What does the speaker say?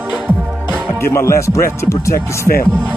I give my last breath to protect his family.